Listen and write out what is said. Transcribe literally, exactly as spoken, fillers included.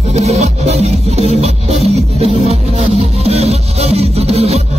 (no speech)